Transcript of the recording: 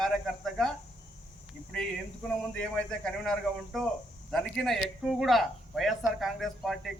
కార్యకర్తగా ఇప్పుడు ఎంచుకున్న ముందు ఏమైతే కన్వీనర్గా ఉంటూ దానికిన ఎక్కువ కూడా వైఎస్ఆర్ కాంగ్రెస్ పార్టీ.